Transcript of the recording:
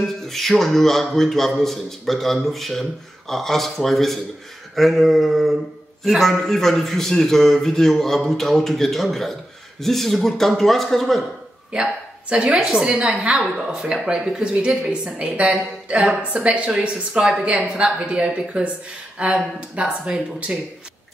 Sure, you are going to have nothing, but I no shame, I ask for everything. And even if you see the video about how to get upgrade, this is a good time to ask as well. Yep. So if you're interested in knowing how we got a free upgrade, because we did recently, then so make sure you subscribe again for that video, because that's available too.